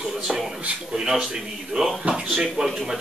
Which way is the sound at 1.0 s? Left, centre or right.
Centre.